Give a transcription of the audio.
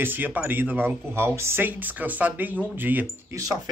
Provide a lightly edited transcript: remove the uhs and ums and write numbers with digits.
Descia parida lá no curral, sem descansar nenhum dia. Isso afeta.